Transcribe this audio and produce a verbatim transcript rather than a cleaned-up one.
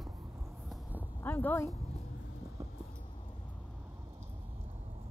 I'm going.